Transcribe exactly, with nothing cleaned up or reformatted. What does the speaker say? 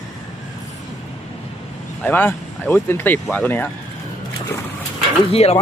ไปมาโอ้ยเป็นสิบว่ะตัวเนี้ย อุ้ยเฮียระวัง